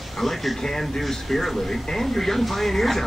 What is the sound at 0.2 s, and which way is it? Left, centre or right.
Speech, centre.